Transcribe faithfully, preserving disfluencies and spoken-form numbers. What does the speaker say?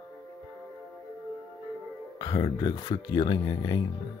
I heard Bigfoot yelling again.